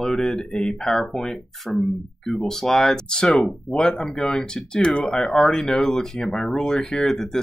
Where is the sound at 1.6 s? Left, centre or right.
Centre.